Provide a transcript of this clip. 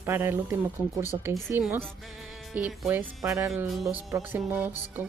Para el último concurso que hicimos y pues para los próximos.